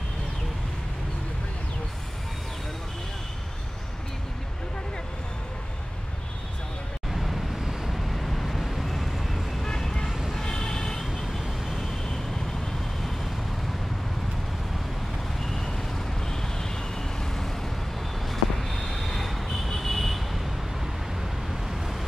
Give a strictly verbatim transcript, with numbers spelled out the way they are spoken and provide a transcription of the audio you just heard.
ఇప్పుడు ఈ లిఫ్ట్లు కూడా కడుతున్నారు.